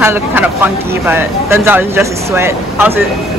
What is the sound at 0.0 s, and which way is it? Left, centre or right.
Speech, centre.